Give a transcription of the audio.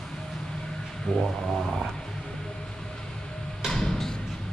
Wow.